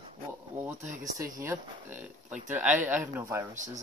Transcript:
Well, what the heck is taking up? Like, there, I have no viruses.